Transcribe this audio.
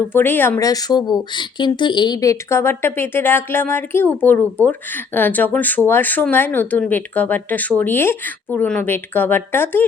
উপরেই আমরা শোবো, কিন্তু এই বেড কভারটা পেতে রাখলাম আর কি উপর উপর। যখন শোয়ার সময় নতুন বেড কভারটা সরিয়ে পুরনো বেড কভারটাতে।